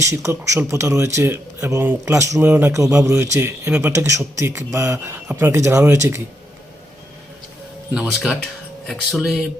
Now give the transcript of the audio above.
শিক্ষক স্বল্পতা রয়েছে এবং ক্লাসরুমেরও নাকি অভাব রয়েছে, এ ব্যাপারটা কি সত্যি বা আপনার কি জানা রয়েছে কি? নমস্কার। অ্যাকচুয়ালি